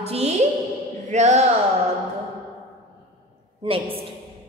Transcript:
Rug. Next.